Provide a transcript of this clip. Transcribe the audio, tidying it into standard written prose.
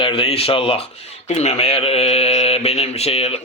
İnşallah. Bilmiyorum eğer benim şey.